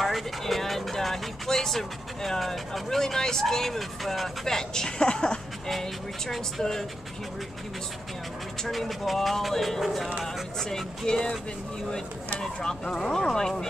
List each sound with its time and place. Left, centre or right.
0.0 s speech: centre
4.5 s a woman's voice: centre
5.7 s speech: centre
8.6 s speech: centre
12.4 s speech: centre